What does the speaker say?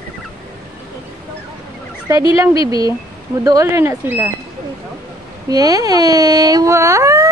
Steady lang, bibi. Muduol na sila. Yay! Wow!